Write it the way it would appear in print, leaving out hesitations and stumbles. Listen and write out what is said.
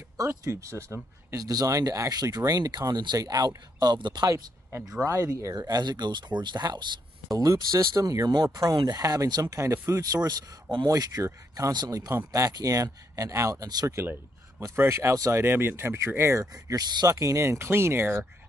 EarthTube system is designed to actually drain the condensate out of the pipes and dry the air as it goes towards the house. The loop system, you're more prone to having some kind of food source or moisture constantly pumped back in and out and circulating. With fresh outside ambient temperature air, you're sucking in clean air.